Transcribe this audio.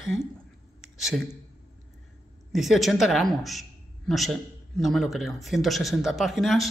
Sí. Dice 80 gramos. No sé, no me lo creo. 160 páginas.